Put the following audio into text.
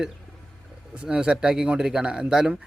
സെറ്റാക്കിക്കൊണ്ടിരിക്കുകയാണ്. എന്തായാലും.